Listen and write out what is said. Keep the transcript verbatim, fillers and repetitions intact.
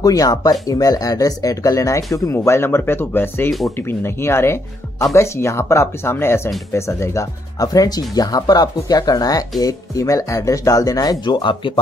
आपको यहाँ पर email address add कर लेना है, क्योंकि मोबाइल नंबर पे तो वैसे ही O T P नहीं आ रहे हैं। अब गाइस यहाँ पर आपके सामने ऐसा इंटरफेस आ जाएगा। अब फ्रेंड्स यहाँ पर आपको क्या करना है, एक ईमेल एड्रेस डाल देना है जो आपके पास।